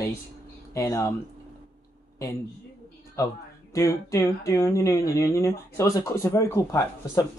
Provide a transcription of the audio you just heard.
Bass and of do do do do do do do. So it's a very cool part for some.